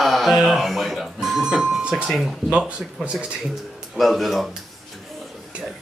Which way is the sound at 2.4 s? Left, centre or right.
Centre.